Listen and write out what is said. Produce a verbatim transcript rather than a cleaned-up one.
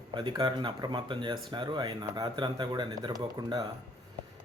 అధికారులను అప్రమత్తం చేస్తున్నారు. ఆయన రాత్రంతా కూడా నిద్రపోకుండా.